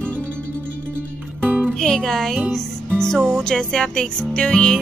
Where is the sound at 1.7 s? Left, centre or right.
Centre.